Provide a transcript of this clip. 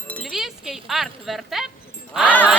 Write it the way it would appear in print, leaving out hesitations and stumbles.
Львівський арт-вертеп.